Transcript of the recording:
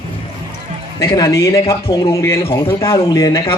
ในขณะนี้นะครับธงโรงเรียนของทั้ง 9 โรงเรียนนะครับ